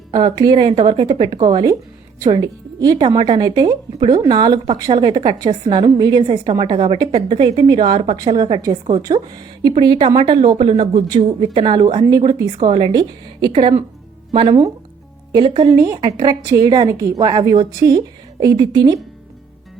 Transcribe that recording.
Clear అయ్యేంత వరకు అయితే పెట్టుకోవాలి. చూడండి, ఈ టమాటానైతే ఇప్పుడు 4 పక్షాలుగా అయితే కట్ చేస్తున్నాను. మీడియం సైజ్ టమాటా కాబట్టి, పెద్దదైతే మీరు 6 పక్షాలుగా కట్ చేసుకోవచ్చు. ఇప్పుడు ఈ టమాటా లోపల ఉన్న గుజ్జు, విత్తనాలు అన్నీ కూడా తీసుకోవాలండి. ఇక్కడ మనము ఎలుకల్ని అట్రాక్ట్ చేయడానికి అవి వచ్చి ఇది తిని